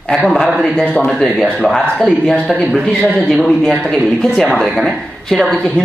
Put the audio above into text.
এখন ভারতের ইতিহাস তো অনেকটা এগিয়ে আসলো। আজকাল ইতিহাসটাকে ব্রিটিশরা এসে যেভাবে ইতিহাসটাকে লিখেছে আমাদের এখানে, সেটাও কি।